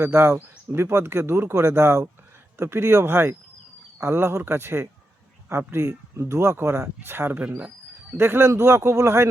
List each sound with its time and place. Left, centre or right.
0.0 s speech: right